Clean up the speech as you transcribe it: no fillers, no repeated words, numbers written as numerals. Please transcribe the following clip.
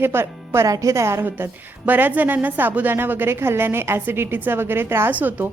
हे पराठे तयार होतात. बऱ्याच जणांना साबुदाणा वगैरे खाल्ल्याने ॲसिडिटीचा वगैरे त्रास होतो.